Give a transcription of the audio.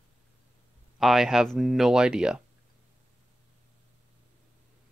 I have no idea.